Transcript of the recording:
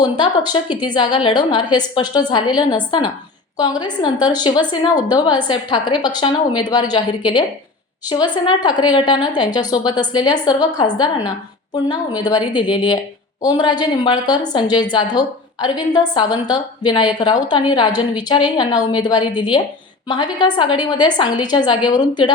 कोणता पक्ष किती जागा लढवणार हे स्पष्ट झालेलं नसताना काँग्रेसनंतर शिवसेना उद्धव बाळासाहेब ठाकरे पक्षानं उमेदवार जाहीर केले आहेत. शिवसेना ठाकरे गटानं त्यांच्यासोबत असलेल्या सर्व खासदारांना पुन्हा उमेदवारी दिलेली आहे. ओमराजे निंबाळकर, संजय जाधव, अरविंद सावंत, विनायक राऊत आणि राजन विचारे यांना उमेदवारी दिली आहे. महाविकास आघाडीमध्ये सांगलीच्या जागेवरून तिढा.